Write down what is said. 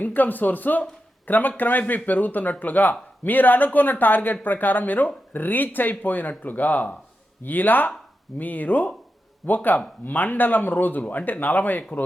Income source క్రమక్రమేపీ పెరుగుతున్నట్లుగా, మీరు అనుకున్న target ప్రకారం మీరు రీచ్ అయిపోయినట్లుగా, ఇలా మీరు ఒక మండలం రోజులు అంటే 41 రోజులు.